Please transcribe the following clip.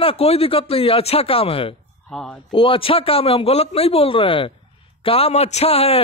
ना, कोई दिक्कत नहीं है, अच्छा काम है। हाँ, वो अच्छा काम है, हम गलत नहीं बोल रहे हैं, काम अच्छा है।